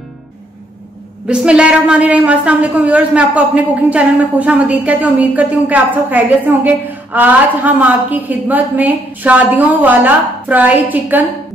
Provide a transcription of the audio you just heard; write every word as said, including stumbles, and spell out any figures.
बिस्मिल्लाहिर्रहमानिर्रहीम। अस्सलाम वालेकुम व्यूअर्स, मैं आपको अपने कुकिंग चैनल में खुश आमदीद कहती हूँ। उम्मीद करती हूँ कि आप सब खैरियत से होंगे। आज हम आपकी खिदमत में शादियों वाला फ्राई चिकन।